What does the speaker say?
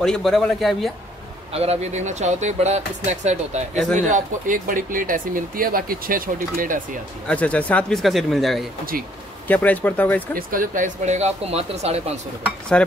और ये बड़ा वाला क्या है भैया? अगर आप ये देखना चाहो तो ये बड़ा स्नैक सेट होता है। इसमें जो आपको एक बड़ी प्लेट ऐसी मिलती है, बाकी 6 छोटी प्लेट ऐसी आती है। अच्छा, 7 पीस का सेट मिल जाएगा ये। जी। क्या प्राइस पड़ता होगा इसका? इसका जो प्राइस पड़ेगा आपको मात्र 550 रुपये। साढ़े